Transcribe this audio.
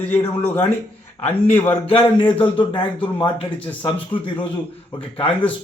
చేయడంలో కానీ అన్ని వర్గాల నేతలతో నాయకులతో మాట్లాడించే సంస్కృతి ఈరోజు ఒక కాంగ్రెస్.